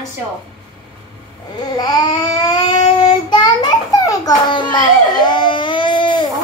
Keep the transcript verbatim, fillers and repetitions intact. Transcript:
しょう。ねえ、食べたいから。